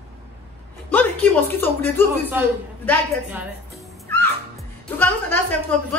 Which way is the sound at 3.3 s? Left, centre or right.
Centre.